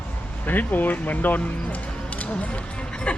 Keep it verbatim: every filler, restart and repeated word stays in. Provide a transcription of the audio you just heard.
แต่พี่ปูเหมือนโดน